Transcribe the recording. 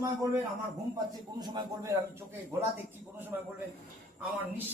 সময় বলবেন আমার ঘুম পাচ্ছে, কোনো সময় বলবেন আমি চোখে ঘোলা দেখছি, কোনো সময় বলবেন আমার।